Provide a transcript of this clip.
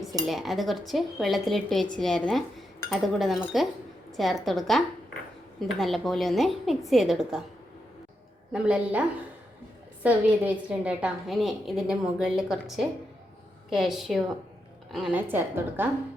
ഇല്ലേ, അത് കുറച്ച് വെള്ളത്തിലിട്ട് വെച്ചിട്ടായിരുന്നേ, അതുകൂടെ നമുക്ക് ചേർത്ത് കൊടുക്കാം. എന്നിട്ട് നല്ലപോലെ ഒന്ന് മിക്സ് ചെയ്ത് കൊടുക്കാം. നമ്മളെല്ലാം സെർവ് ചെയ്ത് വെച്ചിട്ടുണ്ട് കേട്ടോ. ഇനി ഇതിന്റെ മുകളിൽ കുറച്ച് കാഷ്യൂ അങ്ങനെ ചേർത്ത് കൊടുക്കാം.